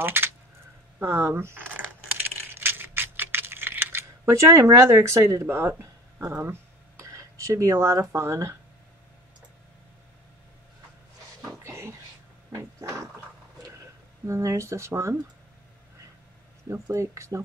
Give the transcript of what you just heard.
Which I am rather excited about. Should be a lot of fun. Okay, like that. And then there's this one. Snowflake,